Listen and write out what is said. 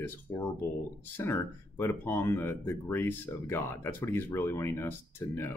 This horrible sinner, but upon the grace of God. That's what he's really wanting us to know.